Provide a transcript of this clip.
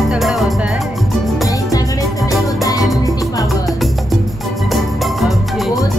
तगड़ा होता है। नहीं, तगड़े से नहीं होता है इम्यूनिटी पावर। अब वो।